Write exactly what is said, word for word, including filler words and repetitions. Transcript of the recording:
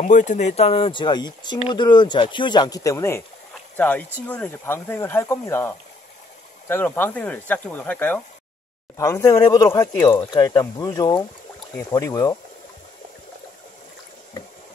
안 보일 텐데 일단은 제가 이 친구들은 제가 키우지 않기 때문에 자, 이 친구들은 이제 방생을 할 겁니다. 자, 그럼 방생을 시작해 보도록 할까요? 방생을 해보도록 할게요. 자, 일단 물 좀 이렇게 버리고요.